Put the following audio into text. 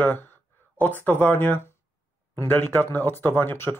Octowanie, delikatne octowanie przed